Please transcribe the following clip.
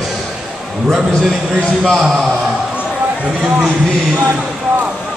Representing Gracie Barra, WVP.